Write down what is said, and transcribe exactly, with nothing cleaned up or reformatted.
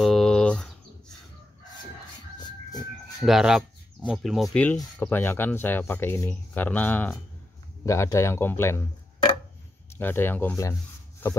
Garap mobil-mobil kebanyakan saya pakai ini karena nggak ada yang komplain, nggak ada yang komplain.